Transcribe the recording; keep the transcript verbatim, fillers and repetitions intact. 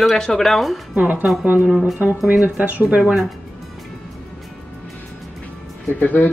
Lo que ha sobrado. Bueno, lo estamos probando, no lo estamos comiendo, está súper buena. Es que estoy